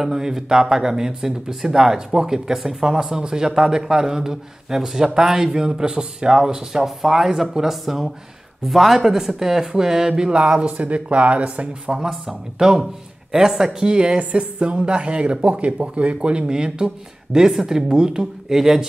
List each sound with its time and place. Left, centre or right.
0.0 s speech: centre
10.4 s speech: right
11.9 s speech: centre
13.7 s speech: right